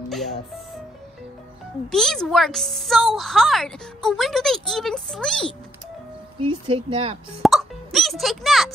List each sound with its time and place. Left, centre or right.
1.9 s a woman's voice: centre
6.4 s speech: centre
7.4 s a child's voice: centre